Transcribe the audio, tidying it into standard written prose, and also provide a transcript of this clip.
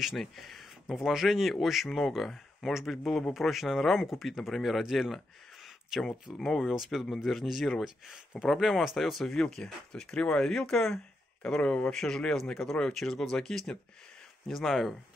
Но вложений очень много. Может быть, было бы проще, наверное, раму купить, например, отдельно, чем вот новый велосипед модернизировать. Но проблема остается в вилке. То есть кривая вилка, которая вообще железная, которая через год закиснет. Не знаю.